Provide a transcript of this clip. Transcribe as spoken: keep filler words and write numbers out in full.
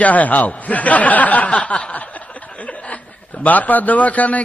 હે હાવ. બાપા દવાખાને.